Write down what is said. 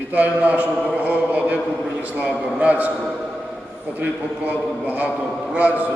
Вітаю нашого дорогого владику Броніслава Бернацького, котрий поклав тут багато праць.